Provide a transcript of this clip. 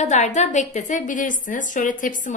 Kadar da bekletebilirsiniz. Şöyle tepsi.